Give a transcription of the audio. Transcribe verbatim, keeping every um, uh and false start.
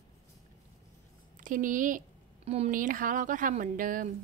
ทีนี้มุมนี้นะคะเราก็ทำเหมือนเดิม